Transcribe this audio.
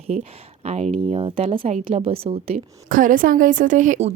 आहे आणि त्याला साईडला बसवते. खरं सांगायचं तर हे.